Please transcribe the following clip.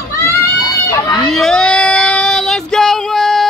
Yeah, let's go, Wade!